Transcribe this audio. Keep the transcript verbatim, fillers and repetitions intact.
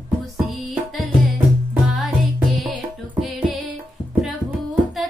उसी तलवार के टुकड़े प्रभु।